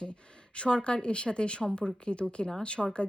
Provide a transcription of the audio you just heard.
সরকার এর সাথে সম্পর্কিত কিনা, সরকার।